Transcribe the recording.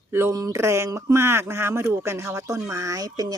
ลมแรงมากๆนะคะ มาดูกันนะคะว่าต้นไม้เป็น